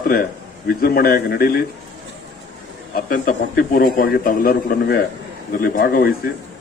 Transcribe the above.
ಜಾತ್ರೆ ವಿಜೃಂಭಣೆಯಾಗಿ ನಡೆಯಲಿ. ಅತ್ಯಂತ ಭಕ್ತಿಪೂರ್ವಕವಾಗಿ ತಾವೆಲ್ಲರೂ ಕೂಡ ಇದರಲ್ಲಿ ಭಾಗವಹಿಸಿ.